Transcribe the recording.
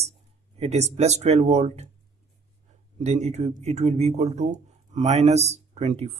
It is plus 12 volt, then it will be equal to minus 24.